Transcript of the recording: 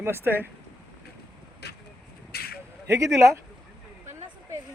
मस्त आहे. हे कितीला? 50 रुपये.